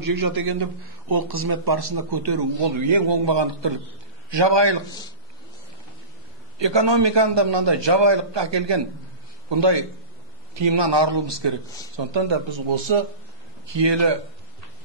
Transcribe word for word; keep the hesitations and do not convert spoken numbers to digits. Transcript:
Жекжат екен деп ол қызмет барысында көтеру, ол ең оңбағандық тірлік, жабайылық. Экономиканы да мынандай жабайылыққа әкелген бұндай тыйымнан арылуымыз керек. Сондықтан да біз осы киелі.